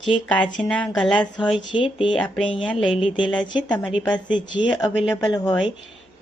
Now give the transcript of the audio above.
જે કાચના ગ્લાસ હોય છે તે આપણે અહીંયા લઈ લીધેલા છે. તમારી પાસે જે અવેલેબલ હોય.